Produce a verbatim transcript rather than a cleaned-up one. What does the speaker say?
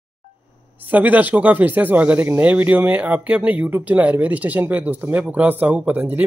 सभी दर्शकों का फिर से स्वागत है एक नए वीडियो में आपके अपने YouTube channel Ayurveda station पे। दोस्तों मैं पुखराज साहू पतंजलि।